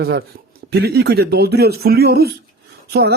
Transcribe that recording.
Pili ilk önce dolduruyoruz, fulluyoruz. Sonra da